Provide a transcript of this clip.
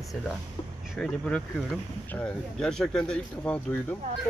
Mesela şöyle bırakıyorum. Evet, gerçekten de ilk defa duydum.